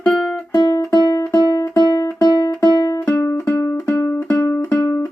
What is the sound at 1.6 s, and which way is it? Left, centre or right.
Music, left.